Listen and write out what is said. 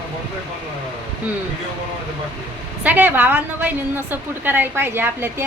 सगळ्या भावांना बहिणींना सपोर्ट करायला पाहिजे आपल्या. त्या.